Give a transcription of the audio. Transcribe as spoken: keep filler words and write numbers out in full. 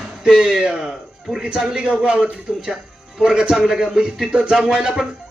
ते अं, पोरगी चांगली का गावातली तुमच्या, पोरगा चांगला का, म्हणजे तिथं जमवायला पण.